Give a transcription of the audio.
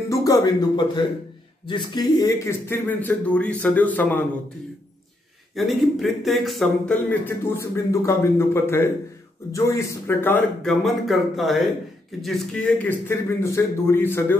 बिंदु का बिंदु पथ है जिसकी एक स्थिर बिंदु से दूरी सदैव समान होती है। यानी कि वृत्त एक समतल में स्थित उस बिंदु का बिंदु पथ है जो इस प्रकार गमन करता है कि जिसकी एक स्थिर बिंदु से दूरी सदैव।